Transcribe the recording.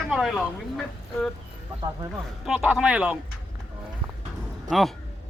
มาเลยหรอ ไม่ តថ្មីមក តថ្មីឡង เอา